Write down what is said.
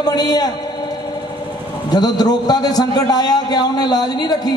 बनी ऐ। जदों द्रौपदा ते संकट आया, क्या उन्नै लाज नहीं रक्खी?